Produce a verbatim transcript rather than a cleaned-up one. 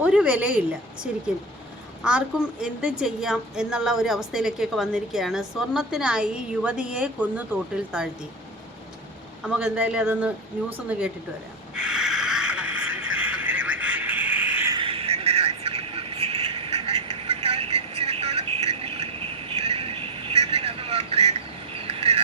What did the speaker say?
ഒരു വിലയില്ല ശരിക്കും. ആർക്കും എന്തും ചെയ്യാം എന്നുള്ള ഒരു അവസ്ഥയിലേക്കൊക്കെ വന്നിരിക്കുകയാണ്. സ്വർണത്തിനായി യുവതിയെ കൊന്നു തോട്ടിൽ താഴ്ത്തി. നമുക്ക് എന്തായാലും അതൊന്ന് ന്യൂസ് ഒന്ന് കേട്ടിട്ട് വരാം.